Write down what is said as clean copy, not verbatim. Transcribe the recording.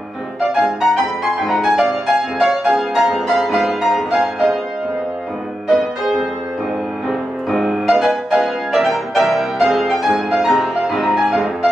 (no speech)